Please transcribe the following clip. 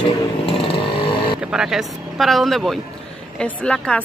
Que para acá es para donde voy. Es la casa.